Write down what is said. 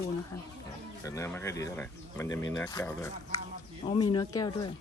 นะคะ แต่เนื้อไม่ค่อยดีเท่าไหร่ มันจะมีเนื้อแก้วด้วย อ๋อมีเนื้อแก้วด้วย